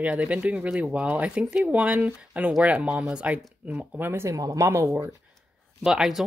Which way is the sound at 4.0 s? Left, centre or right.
Right.